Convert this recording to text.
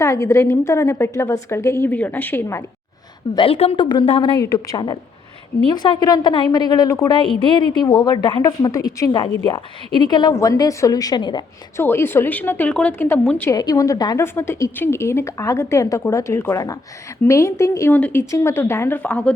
ಆಗಿದ್ದರೆ ನಿಮ್ಮ ಥರನೇ ಪೆಟ್ ಲವರ್ಸ್ಗಳಿಗೆ ಈ ವಿಡಿಯೋನ ಶೇರ್ ಮಾಡಿ. Welcome to Brindavana YouTube channel. ನೀವು ಸಾಕಿರೋಂಥ ನಾಯಿ ಮರಿಗಳಲ್ಲೂ ಕೂಡ ಇದೇ ರೀತಿ ಓವರ್ ಡ್ಯಾಂಡ್ರಫ್ ಮತ್ತು ಇಚ್ಚಿಂಗ್ ಆಗಿದೆಯಾ? ಇದಕ್ಕೆಲ್ಲ ಒಂದೇ ಸೊಲ್ಯೂಷನ್ ಇದೆ. ಸೊ ಈ ಸೊಲ್ಯೂಷನ್ನ ತಿಳ್ಕೊಳ್ಳೋದಕ್ಕಿಂತ ಮುಂಚೆ ಈ ಒಂದು ಡ್ಯಾಂಡ್ರಫ್ ಮತ್ತು ಇಚ್ಚಿಂಗ್ ಏನಕ್ಕೆ ಆಗುತ್ತೆ ಅಂತ ಕೂಡ ತಿಳ್ಕೊಳ್ಳೋಣ. ಮೇನ್ ಥಿಂಗ್, ಈ ಒಂದು ಇಚ್ಚಿಂಗ್ ಮತ್ತು ಡ್ಯಾಂಡ್ರಫ್ ಆಗೋದು.